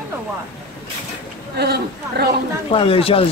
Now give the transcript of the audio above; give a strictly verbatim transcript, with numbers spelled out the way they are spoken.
Or what? Wrong. Well, each other's.